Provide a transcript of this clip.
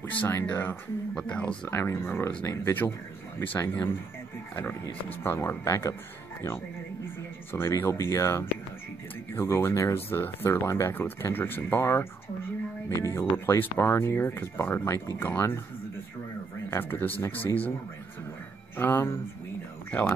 We signed, what the hell is it? I don't even remember his name. Vigil. We signed him. He's probably more of a backup, you know. So maybe he'll go in there as the third linebacker with Kendricks and Barr. Maybe he'll replace Barr in a year, because Barr might be gone after this next season. Hell, I